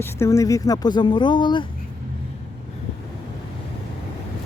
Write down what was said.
Бачите, вони вікна позамуровували.